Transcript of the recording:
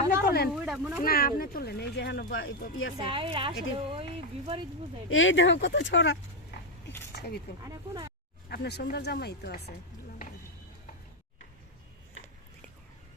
আপনি তোলেন না, আপনি তোলেন। এই যে হেন ই আছে। ওই বিপরীত বুঝাই। এই দেখো কত ছড়া ছবি তো। আপনার সুন্দর জামাই তো আছে।